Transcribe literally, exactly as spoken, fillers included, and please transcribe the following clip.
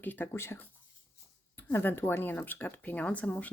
Tagusiach. Ewentualnie na przykład pieniądze można.